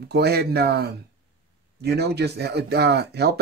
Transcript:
Go ahead and, you know, just help.